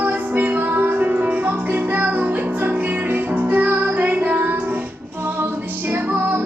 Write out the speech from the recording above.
Співа, покидало ми цокири та гайда, вогнище.